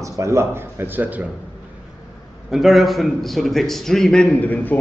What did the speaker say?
by luck, etc. And very often, the sort of the extreme end of informed